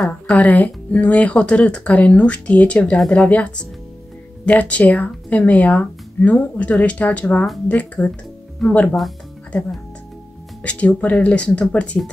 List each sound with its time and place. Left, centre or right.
0.0 s speech: centre
10.6 s speech: centre